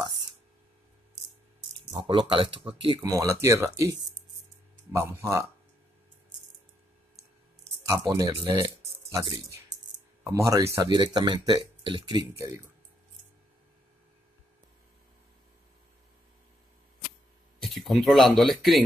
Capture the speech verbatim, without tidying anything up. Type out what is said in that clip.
Pasa. Vamos a colocar esto aquí como a la tierra y vamos a, a ponerle la grilla. Vamos a revisar directamente el screen que digo. Estoy controlando el screen.